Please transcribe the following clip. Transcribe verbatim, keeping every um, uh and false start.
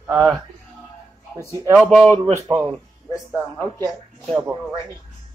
Uh, let's see, elbow to wrist bone. Wrist bone, okay. Tailbone. Right.